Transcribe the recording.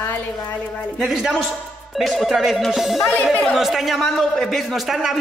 Vale. Necesitamos... ¿Ves? Otra vez, nos están llamando, ¿ves? Nos están